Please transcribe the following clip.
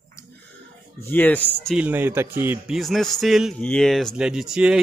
Есть стильные такие бизнес-стиль, есть для детей.